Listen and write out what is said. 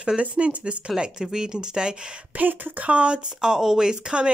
For listening to this collective reading today. Pick a cards are always coming.